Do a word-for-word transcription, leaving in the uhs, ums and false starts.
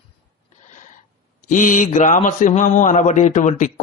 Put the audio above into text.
ఈ గ్రామసింహము అనబడేటువంటి.